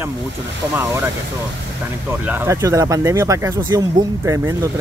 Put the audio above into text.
Mucho, no es como ahora que eso están en todos lados. Chacho, de la pandemia para acá eso ha sido un boom tremendo,